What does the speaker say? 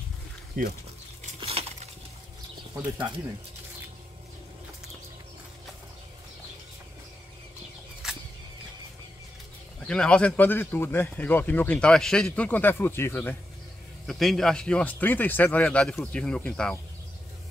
Aqui, ó. Pode deixar aqui, né? Aqui na roça a gente planta de tudo, né? Igual aqui meu quintal é cheio de tudo quanto é frutífero, né? Eu tenho acho que umas 37 variedades de frutíferos no meu quintal.